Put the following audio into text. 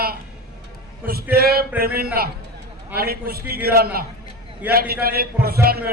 कुस्ती प्रेमींना आणि कुस्तीगिरांना या ठिकाणी एक प्रोत्साहन.